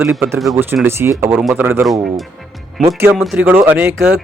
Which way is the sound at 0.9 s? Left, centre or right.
Right.